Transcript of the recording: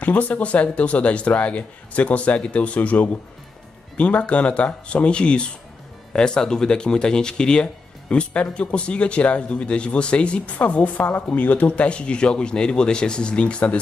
E você consegue ter o seu Dead Trigger, você consegue ter o seu jogo bem bacana, tá? Somente isso. Essa dúvida que muita gente queria. Eu espero que eu consiga tirar as dúvidas de vocês e, por favor, fala comigo. Eu tenho um teste de jogos nele, vou deixar esses links na descrição.